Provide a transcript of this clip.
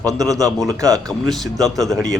ಸ್ಪಂದನದ ಮೂಲಕ ಕಮ್ಯುನಿಸ್ಟ್ ಸಿದ್ಧಾಂತದ ಅಡಿಯಲ್ಲಿ.